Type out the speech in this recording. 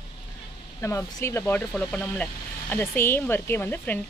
நம்ம ஸ்லீவில் border follow பண்ணோம்ல, அந்த சேம் ஒர்க்கே வந்து ஃப்ரண்ட்.